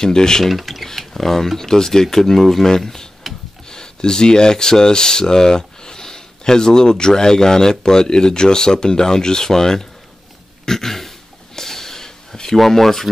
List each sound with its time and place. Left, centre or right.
0.0 s speech: left
0.5 s speech: centre
0.8 s speech: centre
10.6 s a sound: centre
12.5 s speech: centre